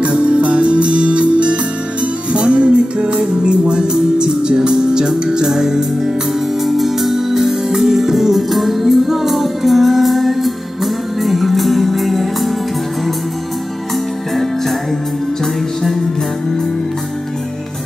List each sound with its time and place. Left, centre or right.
0.0 s music: right; by 6.1 s centre
6.6 s music: centre
14.3 s music: centre